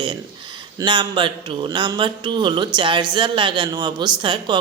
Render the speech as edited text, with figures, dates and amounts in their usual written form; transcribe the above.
Number 2 হলো charger লাগানো অবস্থায়।